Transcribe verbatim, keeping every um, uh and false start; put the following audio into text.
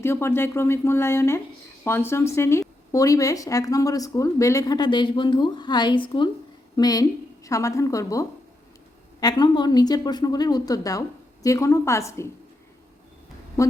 দ্বিতীয় পর্যায়ক্রমিক মূল্যায়নের পঞ্চম শ্রেণীর পরিবেশ এক নম্বর school Beleghata Deshbandhu high school main সমাধান করব। এক নম্বর, নিচের প্রশ্নগুলির উত্তর দাও, যে কোনো পাঁচটি।